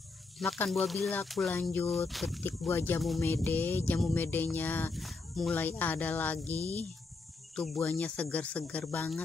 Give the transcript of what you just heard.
Makan buah bila, aku lanjut petik buah jambu mede. Jambu medenya mulai ada lagi. Tuh buahnya segar-segar banget.